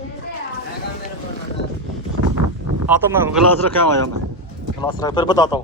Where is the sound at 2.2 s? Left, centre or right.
Right.